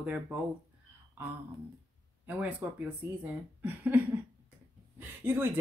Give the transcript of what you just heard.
They're both, and we're in Scorpio season. You could be